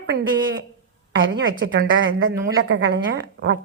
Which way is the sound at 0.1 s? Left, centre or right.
Right.